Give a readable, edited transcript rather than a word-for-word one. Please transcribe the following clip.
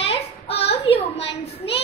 Of human's name.